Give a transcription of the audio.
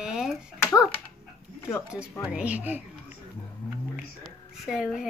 Oh, dropped his body. So.